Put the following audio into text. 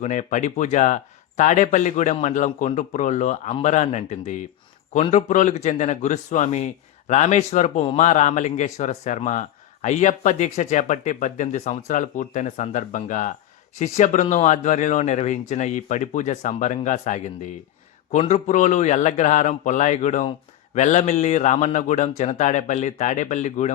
పడిపూజ తాడేపల్లిగూడెం మండలం కొండ్రుప్రోల్లో అంబరాన్నంటింది. కొండ్రుప్రోలుకు చెందిన గురుస్వామి రామేశ్వరపు ఉమా రామలింగేశ్వర శర్మ అయ్యప్ప దీక్ష చేపట్టి 18 సంవత్సరాలు పూర్తయిన సందర్భంగా శిష్య బృందం ఆధ్వర్యంలో నిర్వహించిన ఈ పడిపూజ సంబరంగా సాగింది. కొండ్రుప్రోలు, ఎల్లగ్రహారం, పుల్లాయిగూడెం, వెల్లమిల్లి, రామన్నగూడెం, చినతాడేపల్లి, తాడేపల్లిగూడెం.